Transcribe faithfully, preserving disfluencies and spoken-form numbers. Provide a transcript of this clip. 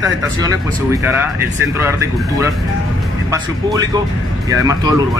Estas estaciones pues se ubicará el Centro de Arte y Cultura, espacio público y además todo el urbanismo.